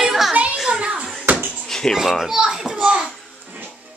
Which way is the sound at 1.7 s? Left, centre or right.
Centre.